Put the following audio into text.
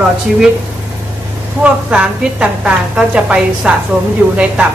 ลอดชีวิต พวกสารพิษต่างๆ ก็จะไปสะสมอยู่ในตับ